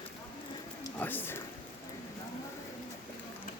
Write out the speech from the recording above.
আচ্ছা।